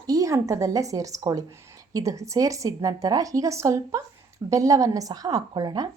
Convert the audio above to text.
ಈ ಹಂತದಲ್ಲೇ ಸೇರಿಸ್ಕೊಳ್ಳಿ. ಇದು ಸೇರಿಸಿದ ನಂತರ ಈಗ ಸ್ವಲ್ಪ ಬೆಲ್ಲವನ್ನು ಸಹ ಹಾಕ್ಕೊಳ್ಳೋಣ.